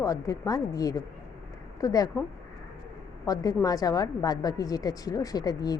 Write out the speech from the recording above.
অর্ধেক মাছ দিয়ে দেবো। তো দেখো অর্ধেক মাছ আবার বাদবাকি যেটা ছিল সেটা দিয়ে।